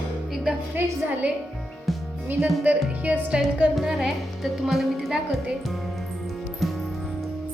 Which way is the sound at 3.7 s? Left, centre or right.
Centre.